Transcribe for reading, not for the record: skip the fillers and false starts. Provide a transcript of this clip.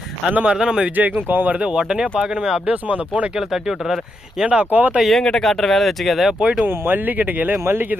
அந்த மாதிரி தான் நம்ம விஜய்க்கும் கோவம் வருது. உடனே பார்க்கணுமே அப்படியே சும்மா அந்த பூனை கீழே தட்டி விட்டுறாரு. ஏன்டா கோவத்தை ஏங்கிட்ட காட்டுற வேலை வச்சுக்காத, போயிட்டு உன் மல்லிக்கிட்ட கேளு, மல்லிக்கு.